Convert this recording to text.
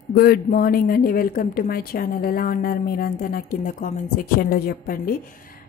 Good morning అండి, welcome to my channel. ఎలా ఉన్నారు మీరంతా? నాకు కింద కామెంట్ సెక్షన్లో చెప్పండి.